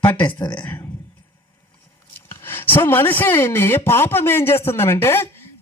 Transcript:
పట్టేస్తుంది. సో మనిషిని పాపం ఏం చేస్తుందనంటే